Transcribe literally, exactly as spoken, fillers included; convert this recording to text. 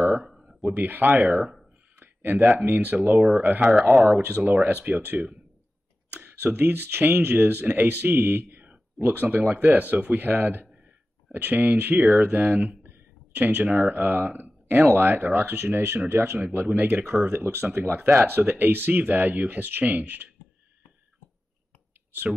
Would be higher, and that means a lower, a higher R, which is a lower S P O two. So these changes in A C look something like this. So if we had a change here, then change in our uh, analyte, our oxygenation or deoxygenated blood, we may get a curve that looks something like that. So the A C value has changed. So